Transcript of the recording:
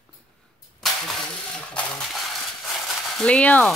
Leo.